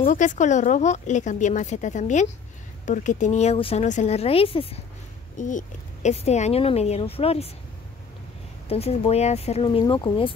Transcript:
Tengo que es color rojo, le cambié maceta también porque tenía gusanos en las raíces y este año no me dieron flores. Entonces voy a hacer lo mismo con este.